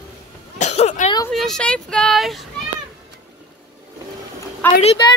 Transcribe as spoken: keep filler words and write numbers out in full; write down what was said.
I don't feel safe, guys. I do better.